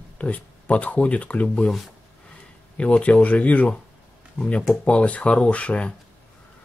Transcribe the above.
То есть подходит к любым. И вот я уже вижу, у меня попалась хорошая.